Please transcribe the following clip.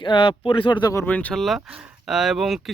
পরিচর্যা করবো ইনশাল্লাহ। এবং।